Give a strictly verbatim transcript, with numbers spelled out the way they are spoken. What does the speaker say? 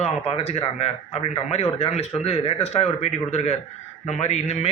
அவங்க பகச்சிக்கிறாங்க அப்படின்ற மாதிரி ஒரு ஜேர்னலிஸ்ட் வந்து லேட்டஸ்ட்டாக ஒரு பேட்டி கொடுத்துருக்காரு. இந்த மாதிரி இனிமேல்.